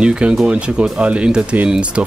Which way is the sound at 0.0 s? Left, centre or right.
Centre.